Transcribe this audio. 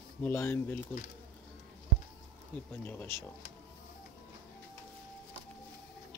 मुलायम बिल्कुल। ये पंजों का शौक।